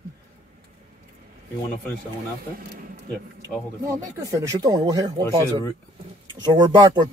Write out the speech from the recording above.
You want to finish that one after? Yeah, I'll hold it. No, make her finish it. Don't worry. We'll pause it. So we're back with